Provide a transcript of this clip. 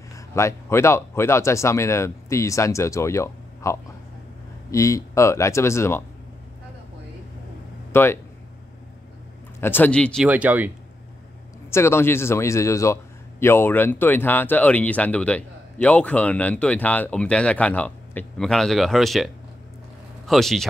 来，回到在上面的第三则左右，好，一二，来这边是什么？他的回复。对，那趁机机会教育，这个东西是什么意思？就是说有人对他在2013，对不对？有可能对他，我们等一下再看哈。哎，有没有看到这个 Hershey 赫西乔？